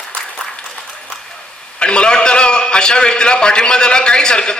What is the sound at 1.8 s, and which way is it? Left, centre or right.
A man's voice, centre.